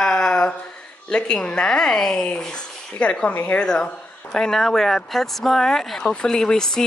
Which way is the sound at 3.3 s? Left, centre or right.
Left.